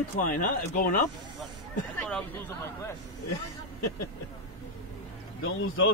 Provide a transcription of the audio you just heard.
Incline, huh? Going up? I thought I was losing my glasses. Don't lose those.